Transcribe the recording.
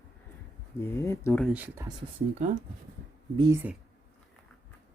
예, 노란 실 다 썼으니까 미색.